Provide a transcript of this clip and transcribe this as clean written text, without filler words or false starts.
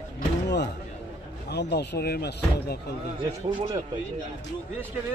Nima? Andan so'ra emas, savdo qildi. Nechi pul bo'lyapti aka? 5ga.